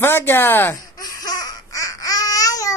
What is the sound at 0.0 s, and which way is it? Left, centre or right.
Speech, left.